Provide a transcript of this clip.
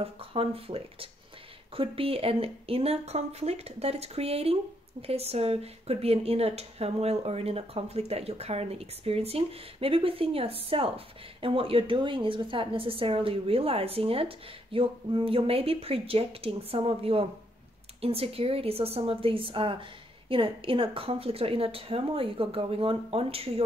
Of conflict. Could be an inner conflict that it's creating. Okay, so could be an inner turmoil or an inner conflict that you're currently experiencing, maybe within yourself. And what you're doing is, without necessarily realizing it, you're maybe projecting some of your insecurities or some of these, inner conflict or inner turmoil you got going on onto your